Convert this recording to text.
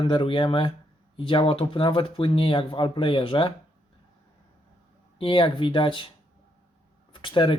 Renderujemy i działa to nawet płynniej jak w Allplayerze. I jak widać w 4K.